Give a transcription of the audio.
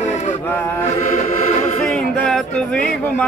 Acabar. Mas ainda te digo mais.